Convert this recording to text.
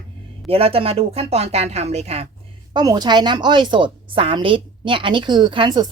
เดี๋ยวเราจะมาดูขั้นตอนการทำเลยค่ะป้าหมูใช้น้ำอ้อยสด 3 ลิตรเนี่ยอันนี้คือคั้นส